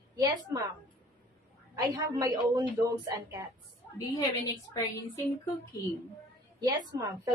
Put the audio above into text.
Yes, ma'am. I have my own dogs and cats. Do you have any experience in cooking? Yes, ma'am.